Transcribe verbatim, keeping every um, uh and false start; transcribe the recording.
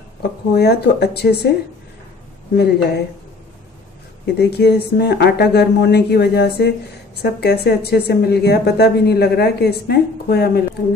और खोया तो अच्छे से मिल जाए। ये देखिए, इसमें आटा गर्म होने की वजह से सब कैसे अच्छे से मिल गया, पता भी नहीं लग रहा है कि इसमें खोया मिला।